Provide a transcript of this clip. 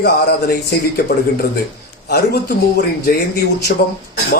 ஆராதனை செய்விக்கப்படுகின்றது. 63 ஜெயந்தி உற்சவம்.